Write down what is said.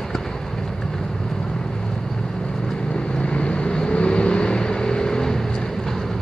(no speech)